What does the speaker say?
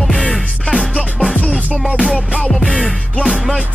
Moves. Packed up my tools for my raw power move. Glock 19.